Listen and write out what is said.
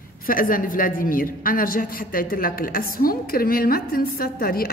فإذا فلاديمير، أنا رجعت حطيت لك الأسهم كرمال ما تنسى الطريقة.